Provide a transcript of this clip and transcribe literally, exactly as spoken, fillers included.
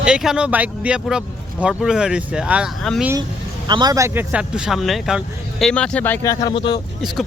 এইখানেও বাইক দিয়ে পুরো ভরপুর হয়ে রয়েছে। আর আমি আমার বাইক রাখছি একটু সামনে, কারণ এই মাঠে বাইক রাখার মতো স্কোপ।